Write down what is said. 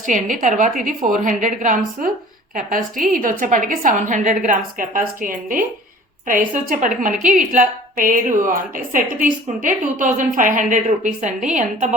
అండి. తర్వాత ఇది 400 గ్రామ్స్ కెపాసిటీ. ఇది వచ్చేపటికి 700 గ్రామ్స్ కెపాసిటీ అండి. ప్రైస్ వచ్చేపటికి మనకి ఇట్లా పేరు అంటే సెట్ తీసుకుంటే 2500 రూపీస్ అండి. ఎంత.